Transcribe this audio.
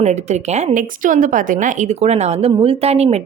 எடுத்திருக்கேன். நெக்ஸ்ட்டு வந்து பார்த்திங்கன்னா இது கூட நான் வந்து முல்தானி.